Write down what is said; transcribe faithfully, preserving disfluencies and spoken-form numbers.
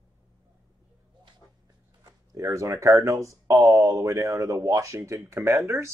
The Arizona Cardinals all the way down to the Washington Commanders.